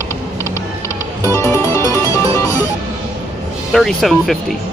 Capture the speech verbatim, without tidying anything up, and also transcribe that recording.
thirty-seven fifty.